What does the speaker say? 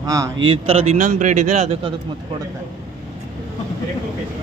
ಹಾಂ, ಈ ಥರದ್ದು ಇನ್ನೊಂದು ಬ್ರೀಡ್ ಇದ್ದರೆ ಅದಕ್ಕೆ ಮುತ್ತು ಕೊಡುತ್ತೆ.